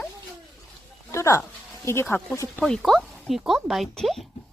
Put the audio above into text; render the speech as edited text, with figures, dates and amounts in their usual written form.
뚜라, 이게 갖고 싶어, 이거? 이거? 마이티?